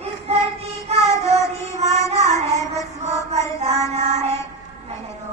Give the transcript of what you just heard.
इस धरती का जो दीवाना है बस वो फरजाना है।